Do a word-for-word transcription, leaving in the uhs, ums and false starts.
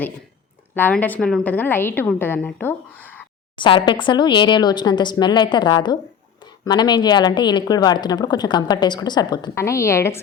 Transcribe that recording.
Lavender smell ఉంటుంది కానీ లైట్గా ఉంటుంది అన్నట్టు. సర్ఫ్ ఎక్సెల్ ఏరియాలో వచ్చినంత స్మెల్ అయితే రాదు. మనం ఏం చేయాలంటే ఈ లిక్విడ్ వాడుతున్నప్పుడు కొంచెం కంఫర్ట్ వేసుకుంటే సరిపోతుంది. కానీ ఈ ఐడెక్స్.